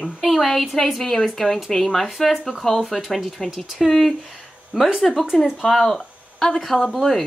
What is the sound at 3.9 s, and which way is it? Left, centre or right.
A woman's voice, centre.